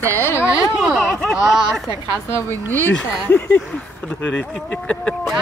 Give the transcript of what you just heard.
Sério mesmo? Nossa, casa bonita. Adorei.